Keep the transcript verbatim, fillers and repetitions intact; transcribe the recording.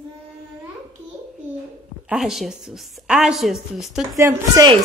Ai, Jesus. Ai, Jesus. Tô dizendo pra vocês.